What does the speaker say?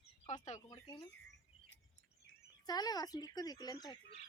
కోస్తావా గుమ్మడికాయలు? చాలా వాసన ఎక్కువ దిక్కులు ఎంత అవుతుంది?